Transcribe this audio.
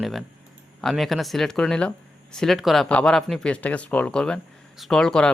নেবেন। আমি এখানে সিলেক্ট করে নিলাম। সিলেক্ট করার পর আবার আপনি পেজটাকে স্ক্রল করবেন। স্ক্রল করার